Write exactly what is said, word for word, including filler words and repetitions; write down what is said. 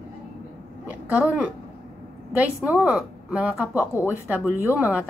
Karon guys, no, mga kapwa ko O F W, mga